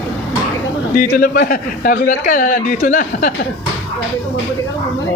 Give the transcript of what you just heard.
Dito na pa. Nagulat ka, dito na. Sabi ko, mabuti ako bumalik.